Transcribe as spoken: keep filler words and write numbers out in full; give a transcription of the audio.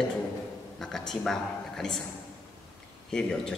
Na katiba ya kanisa. Hivyo.